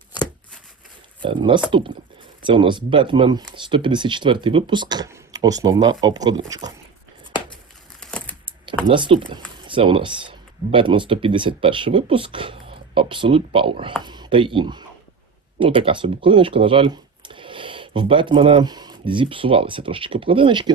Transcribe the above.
Наступне. Це у нас Бетмен, 154 випуск, основна обкладиночка. Наступне. Це у нас Бетмен 151 випуск, Absolute Power. Tie-In. Ну, така собі обкладиночка, на жаль, в Бетмена зіпсувалися трошечки обкладиночки.